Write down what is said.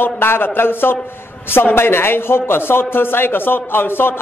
ត្រ ដើរក៏ត្រូវសូត្រ សំបីណែឯងហូបក៏សូត្រ ធ្វើស្អីក៏សូត្រ ឲ្យសូត្រ។